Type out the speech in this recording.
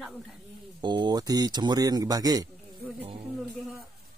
Oh, dijemurin nggih, Mbah nggih. Nggih.